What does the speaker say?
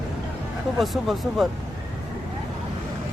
Super super super.